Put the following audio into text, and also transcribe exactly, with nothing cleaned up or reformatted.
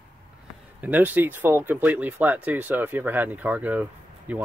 And those seats fold completely flat too, so if you ever had any cargo you want